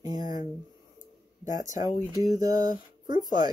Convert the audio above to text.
And that's how we do the Fruitfly.